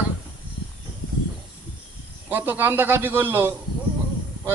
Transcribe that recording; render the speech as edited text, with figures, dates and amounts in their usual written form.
কত কান্দাকাটি করলো।